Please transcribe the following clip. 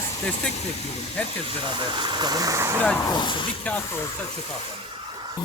Destek bekliyorum. Herkes beraber tutalım. Biraz da olsa, bir kağıt da olsa çöpe atalım.